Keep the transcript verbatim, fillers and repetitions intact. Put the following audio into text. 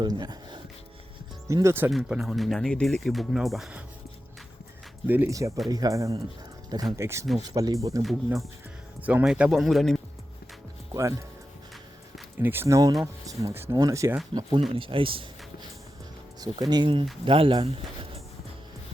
Nga. Nindot sa ning panahon ni nani, dili kay bugnaw ba. Dili siya pareha ng daghang kay snow sa palibot ng bugnaw. So ang mahitabo mo ni kuan inig snow, no. So mag snow na siya, mapuno ni sa ice. So kaning dalan.